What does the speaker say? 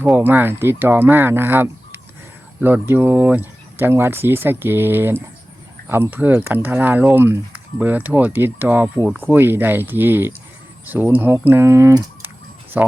โทรมาติดต่อมานะครับ รถอยู่จังหวัดศรีสะเกษ อำเภอกันทรารมย์เบอร์โทรติดต่อพูดคุยได้ที่ 061